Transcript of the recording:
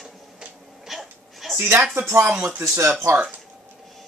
See, that's the problem with this part.